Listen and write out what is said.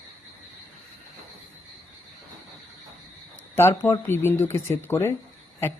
তারপর পি বিন্দুকে ছেদ করে একটি।